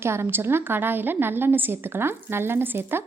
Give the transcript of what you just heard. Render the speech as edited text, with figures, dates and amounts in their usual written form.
ஆரம்பிச்சிடலாம். கடாயில் நல்லெண்ணெய் சேர்த்துக்கலாம். நல்லெண்ணெய் சேர்த்தா